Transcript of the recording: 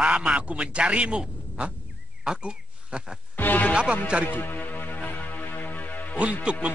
Lama aku mencarimu. Hah? Aku? Untuk apa mencariku? Untuk